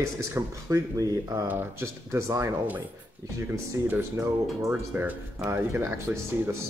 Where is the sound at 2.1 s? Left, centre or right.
Right.